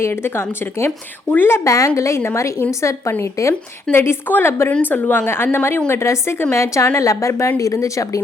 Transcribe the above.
எடுத்து காமிச்சிருக்கேன். உள்ள பேங்கில் இந்த மாதிரி இன்சர்ட் பண்ணிவிட்டு இந்த டிஸ்கோ லப்பருன்னு சொல்லுவாங்க, அந்த மாதிரி உங்கள் ட்ரெஸ்ஸுக்கு மேட்சான லப்பர் பேண்ட் இருந்துச்சு அப்படின்னா.